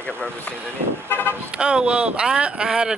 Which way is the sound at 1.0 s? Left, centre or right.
Left.